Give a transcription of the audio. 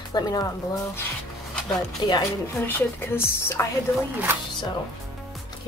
Let me know down below. But yeah, I didn't finish it because I had to leave, so.